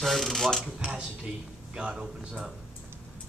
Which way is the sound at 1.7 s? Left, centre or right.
Centre.